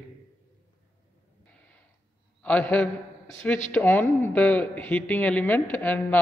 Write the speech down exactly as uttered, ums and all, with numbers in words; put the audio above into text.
I have switched on the heating element and now.